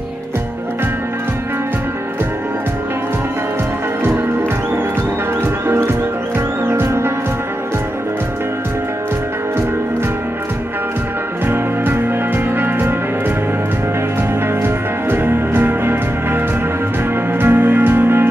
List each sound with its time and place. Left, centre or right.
5.7 s music: right
11.4 s music: right
14.6 s music: right